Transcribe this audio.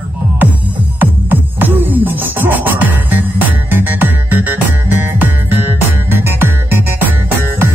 Team Star.